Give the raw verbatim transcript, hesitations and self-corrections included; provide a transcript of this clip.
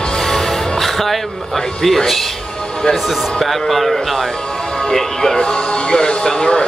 I am a bitch. This is a bad part of the night. Yeah, you got it. You got it down the road.